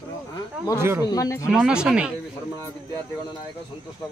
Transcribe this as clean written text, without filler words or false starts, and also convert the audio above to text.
ମନସ୍ୱିନୀ। ଦେବୀ ଶର୍ମଣା ବିଦ୍ୟାର୍ଥୀ ଗଣନାୟକ ସନ୍ତୁଷ୍ଟ।